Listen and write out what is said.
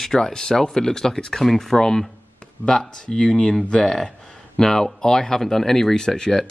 Strut itself, it looks like it's coming from that union there. Now, I haven't done any research yet.